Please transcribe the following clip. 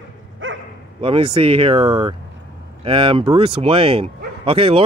Let me see here. And Bruce Wayne. Okay, Lord.